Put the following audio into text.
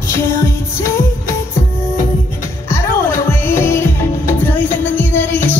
Can we take back time? I don't wanna wait. 더 이상 난 기다리기.